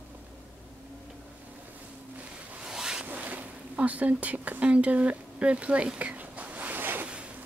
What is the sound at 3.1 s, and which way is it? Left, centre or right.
Speech, right.